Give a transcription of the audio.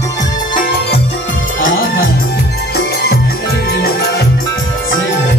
Ajá. Ándale, sí.